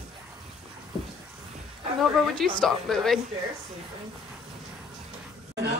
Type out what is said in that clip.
Nova, would you stop moving? Upstairs sleeping.